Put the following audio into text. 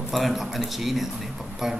7 10 energy អ្នកនរនេះ7។